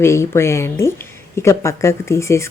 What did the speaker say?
వేగిపోయాయండి. ఇక పక్కకు తీసేసుకొని.